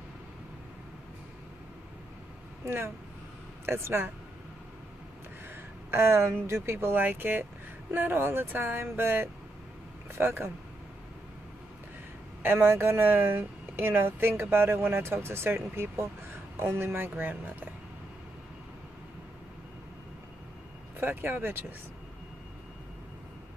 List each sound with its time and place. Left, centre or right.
2.6 s speech: right
5.9 s speech: right
12.4 s speech: right
21.0 s speech: right